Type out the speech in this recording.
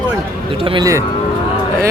দুটো মিলিয়ে।